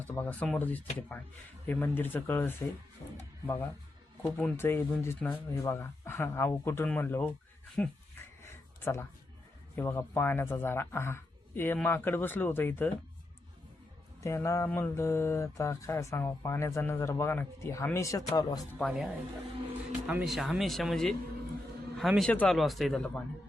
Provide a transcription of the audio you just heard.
असतं बघा, समोर दिसतं ते पाणी. हे मंदिरचं कळस आहे बघा, खूप उंच आहे, इथून दिसणार. हे बघा, अहो कुठून म्हणलं हो. चला, हे बघा पाण्याचा जरा. हा, हे माकड बसलं होतं इथं, त्याला म्हणलं आता काय सांगावं. पाण्याचा नजारा बघा ना किती हमेशा चालू असतं पाणी आहे इथं. हमेशा हमेशा म्हणजे हमेशा चालू असतं इथलं पाणी.